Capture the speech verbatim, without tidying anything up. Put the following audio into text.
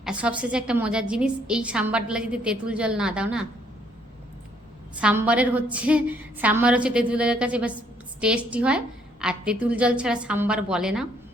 আর সবশেষে একটা মজার জিনিস, এই সাম্বার ডালে যদি তেঁতুল জল না দাও না, সাম্বারের হচ্ছে সাম্বার হচ্ছে তেঁতুল জলের কাছে বেশ টেস্টি হয়, আর তেঁতুল জল ছাড়া সাম্বার বলে না।